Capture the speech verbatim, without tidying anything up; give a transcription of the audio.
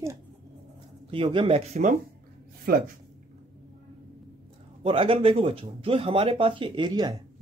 तो ये हो गया मैक्सिमम फ्लक्स। और अगर देखो बच्चों, जो हमारे पास ये एरिया है।